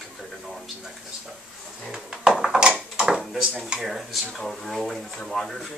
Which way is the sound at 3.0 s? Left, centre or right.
Centre.